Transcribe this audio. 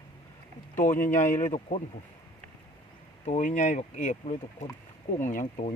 โตใหญ่ๆเลยทุกคน โตใหญ่บักเอฟเลยทุกคน กุ้งหยังโต